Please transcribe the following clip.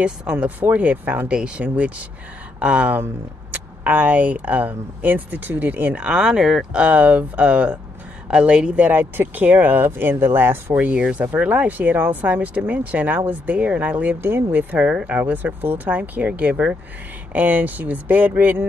On the Forehead Foundation, which I instituted in honor of a lady that I took care of in the last 4 years of her life. She had Alzheimer's dementia, and I was there and I lived in with her. I was her full-time caregiver, and she was bedridden.